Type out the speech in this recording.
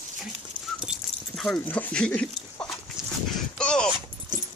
No, not you. Oh!